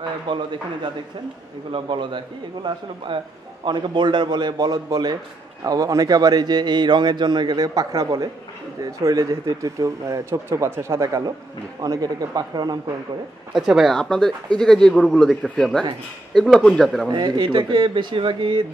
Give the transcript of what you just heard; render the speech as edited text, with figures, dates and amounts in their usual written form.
বলদ এখানে যা দেখছেন এগুলো বলদ আর কি। এগুলো আসলে অনেকে বোল্ডার বলে, বলদ বলে, অনেকে আবার এই যে এই রঙের জন্য এটাকে পাখরা বলে, যে শরীরে যেহেতু একটু একটু ছোপ ছোপ আছে সাদা কালো, অনেকে এটাকে পাখরা নামকরণ করে। আচ্ছা ভাইয়া, আপনাদের এই জায়গায় যে গরুগুলো দেখতেছি আমরা, এগুলো কোন জাতের? আমাদের এটাকে বেশিরভাগই